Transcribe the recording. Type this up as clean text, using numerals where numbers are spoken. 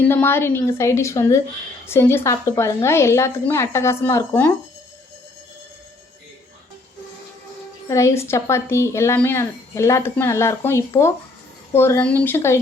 இந்த மாதிரி நீங்கள் சைட் டிஷ் வந்து செஞ்சு சாப்பிட்டு பாருங்கள், எல்லாத்துக்குமே அட்டகாசமாக இருக்கும். ரைஸ், சப்பாத்தி எல்லாமே எல்லாத்துக்குமே நல்லாயிருக்கும். இப்போது ஒரு 2 நிமிஷம் கழிச்சு.